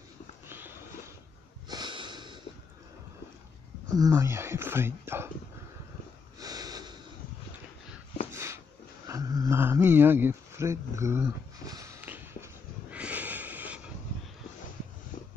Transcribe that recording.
Mamma mia che freddo. Mamma mia che freddo.